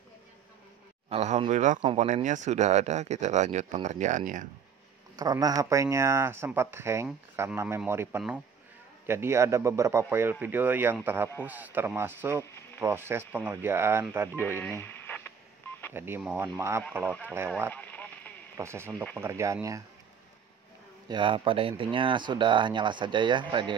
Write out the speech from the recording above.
Alhamdulillah komponennya sudah ada, kita lanjut pengerjaannya. Karena HP-nya sempat hang karena memori penuh, jadi ada beberapa file video yang terhapus termasuk proses pengerjaan radio ini. Jadi mohon maaf kalau terlewat proses untuk pengerjaannya. Ya, pada intinya sudah nyala saja ya radio.